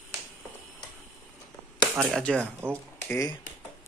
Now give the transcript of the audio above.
Tarik aja. Oke.